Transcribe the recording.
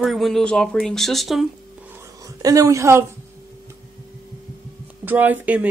Windows operating system. And then we have DriveImage.